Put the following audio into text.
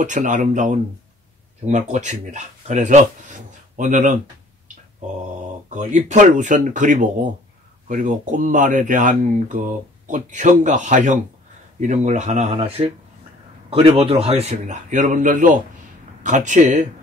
꽃은 아름다운 정말 꽃입니다. 그래서 오늘은 그 잎을 우선 그려보고, 그리고 꽃말에 대한 그 꽃형과 화형 이런 걸 하나하나씩 그려보도록 하겠습니다. 여러분들도 같이.